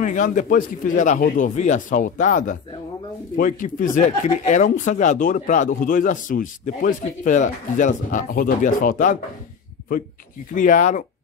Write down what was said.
Me engano, depois que fizeram a rodovia asfaltada, foi que fizeram, era um sangrador para os dois açudes. Depois que fizeram a rodovia asfaltada, foi que criaram.